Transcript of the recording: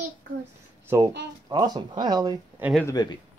So awesome. Hi, Holly. And here's the baby.